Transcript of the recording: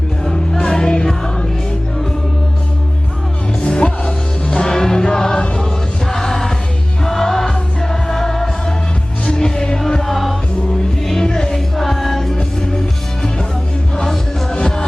กลับไปลองคิดดู ว่ารอผู้ชายของเธอ ฉันเองรอผู้หญิงในฝัน คนที่พร้อมจะละ